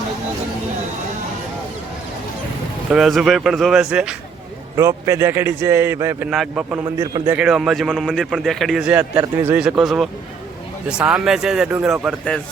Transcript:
તમે હજુભાઈ પણ જોવે છે, રોપવે દેખાડી છે એ ભાઈ. નાગ બાપાનું મંદિર પણ દેખાડ્યું, અંબાજીમાનું મંદિર પણ દેખાડ્યું છે. અત્યારે તમે જોઈ શકો છો જે સામે છે જે ડુંગરા પર તે.